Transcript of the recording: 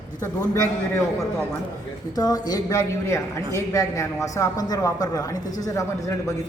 जिथं दोन bag urea वापरतो आपण, तिथं एक बॅग युरिया आणि एक बॅग नॅनो असं आपण जर वापरलं आणि त्याचे जर आपण रिझल्ट बघितले.